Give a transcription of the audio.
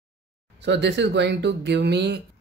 So this is going to give me